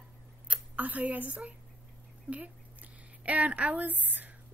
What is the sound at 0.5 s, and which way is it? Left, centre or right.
A woman's voice, right.